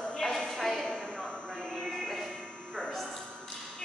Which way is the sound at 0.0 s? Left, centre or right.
Centre.